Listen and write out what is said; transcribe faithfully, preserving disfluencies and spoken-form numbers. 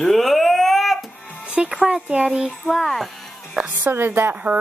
Up! Say quiet, Daddy. Why? So did that hurt?